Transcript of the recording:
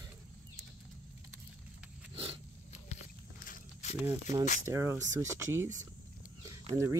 We have Monstero Swiss cheese. And the